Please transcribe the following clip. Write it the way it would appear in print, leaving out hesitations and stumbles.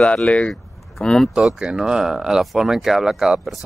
Darle como un toque, ¿no? A la forma en que habla cada persona.